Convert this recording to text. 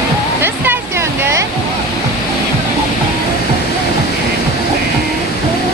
This guy's doing good.